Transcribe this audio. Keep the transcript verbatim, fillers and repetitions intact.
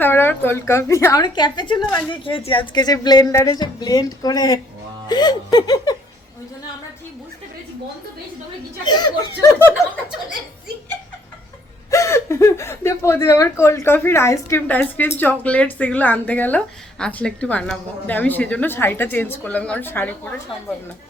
আমরা আবার cold coffee, আমরা ক্যাপেচিনো বানিয়ে খেয়েছি আজকে, সে ব্লেন্ডারে সে ব্লেন্ড করে। ওই জন্য আমরা ঠিক বুঝতে পেরেছি গন্ধ পেয়েছি, তোমরা কিছু একটা করছো, ওই জন্য আমরা চলে এসেছি। দিয়ে প্রদীপ আবার কোল্ড কফির আইসক্রিম টাইসক্রিম চকলেট সেগুলো আনতে গেল, আসলে একটু বানাবো। দিয়ে আমি সেজন্য শাড়িটা চেঞ্জ করলাম, কারণ শাড়ি পরে সম্ভব না।